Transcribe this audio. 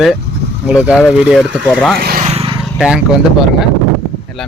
உங்களுக்காக வீடியோ எடுத்து போடுறோம். டேங்க் வந்து பாருங்கள். எல்லாமே.